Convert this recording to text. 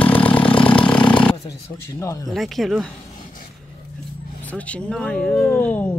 Số chín nó lấy kia luôn. Số chín nó.